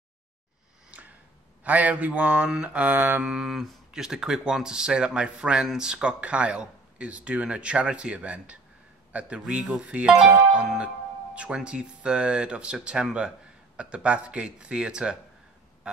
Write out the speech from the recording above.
Hi everyone, just a quick one to say that my friend Scott Kyle is doing a charity event at the Regal Theatre on the 23rd of September at the Bathgate Theatre.